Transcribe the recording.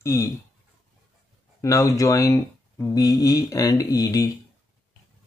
E. Now join BE and ED.